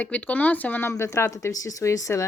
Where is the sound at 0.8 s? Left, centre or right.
Left.